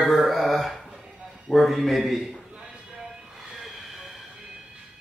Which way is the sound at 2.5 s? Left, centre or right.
Right.